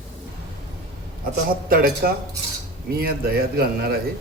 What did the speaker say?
आता हा तडका मी या दह्यात घालणार आहे.